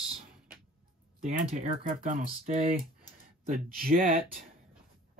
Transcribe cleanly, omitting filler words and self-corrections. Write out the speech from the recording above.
The anti-aircraft gun will stay. The jet.